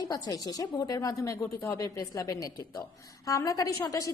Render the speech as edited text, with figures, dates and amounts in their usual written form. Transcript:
বাছাই শেষে ভোটের মাধ্যমে গঠিত হবে প্রেস ক্লাবের নেতৃত্ব। হামলাকারী সন্ত্রাসী।